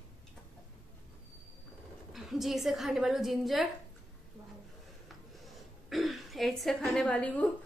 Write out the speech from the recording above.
जी से खाने वाली हूँ जिंजर, एच से खाने वाली हूँ।